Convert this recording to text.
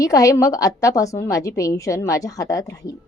ठीक आहे, मग आत्तापासून माझी पेन्शन माझ्या हातात राहील.